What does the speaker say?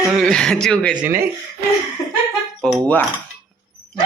શું કહેશે નહીં? પૌવા.